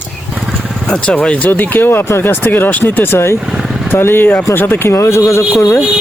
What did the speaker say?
আচ্ছা ভাই, যদি কেউ আপনার কাছ থেকে রস নিতে চায় তাহলে আপনার সাথে কিভাবে যোগাযোগ করবে?